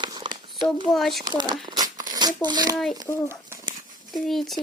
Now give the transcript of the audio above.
Собачка. Не помирай. Ох. Дивіться.